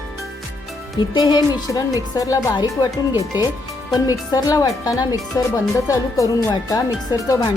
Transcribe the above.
इथे हे मिश्रण मिक्सरला बारीक वाटून घेते, पण मिक्सरला वाटताना मिक्सर बंद चालू करून वाटा. मिक्सरचं भांडं.